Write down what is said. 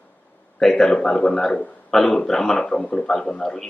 తదితరులు పాల్గొన్నారు. పలువురు బ్రాహ్మణ ప్రముఖులు పాల్గొన్నారు.